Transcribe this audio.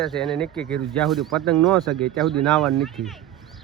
એને નક્કી કર્યું, જ્યાં સુધી પતંગ ન સગે ત્યાં સુધી નાવાનું નથી.